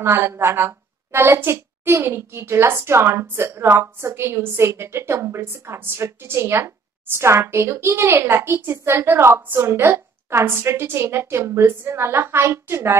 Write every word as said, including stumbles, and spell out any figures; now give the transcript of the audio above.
പറഞ്ഞാൽ എന്താണ്? നല്ല ചെത്തി മിനുക്കിയിട്ടുള്ള സ്റ്റോൺസ്, റോക്സ് ഒക്കെ യൂസ് ചെയ്തിട്ട് ടെമ്പിൾസ് കൺസ്ട്രക്ട് ചെയ്യാൻ സ്റ്റാർട്ട് ചെയ്തു. ഇങ്ങനെയുള്ള ഈ ചിസൽഡ് റോക്സ് കൊണ്ട് കൺസ്ട്രക്ട് ചെയ്യുന്ന ടെമ്പിൾസിന് നല്ല ഹൈറ്റ് ഉണ്ടായിരുന്നു.